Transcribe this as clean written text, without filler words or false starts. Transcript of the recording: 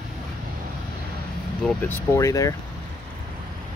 A little bit sporty there.